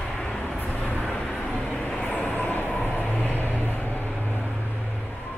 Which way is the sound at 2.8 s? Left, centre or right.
Left.